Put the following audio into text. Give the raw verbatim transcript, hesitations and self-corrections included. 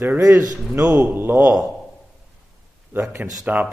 There is no law that can stop.